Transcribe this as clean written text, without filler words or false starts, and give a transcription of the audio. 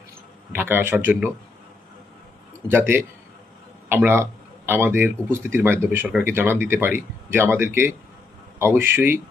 ঢাকায় আসার জন্য, যাতে আমরা আমাদের উপস্থিতির মাধ্যমে সরকারকে জানান দিতে পারি যে আমাদেরকে অবশ্যই।